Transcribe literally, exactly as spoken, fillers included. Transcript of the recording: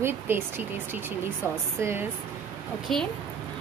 With tasty tasty chili sauces. Okay.